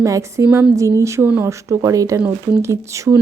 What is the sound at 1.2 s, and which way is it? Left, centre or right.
Speech, right.